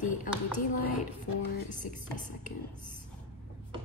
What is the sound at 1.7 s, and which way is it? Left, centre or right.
Speech, left.